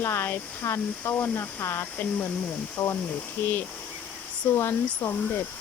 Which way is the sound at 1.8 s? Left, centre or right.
Left.